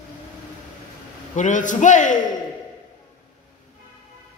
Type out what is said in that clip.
Kuru chibai!